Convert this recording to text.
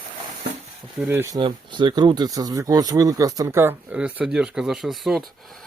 Поперечна, все крутиться, з якогось великого станка, резцедержка за 600.